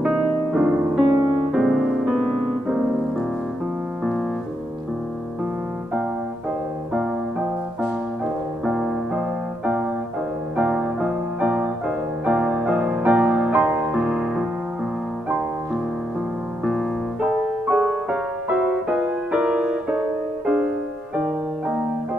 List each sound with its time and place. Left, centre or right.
0.0 s music: centre
1.5 s piano: centre
8.6 s music: centre
10.5 s music: centre; by 13.8 s right
13.9 s piano: centre
17.2 s music: centre
18.6 s music: right
18.9 s music: centre